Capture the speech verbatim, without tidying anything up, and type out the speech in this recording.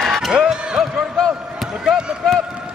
Good. Go, Jordan, go. Look up, look up.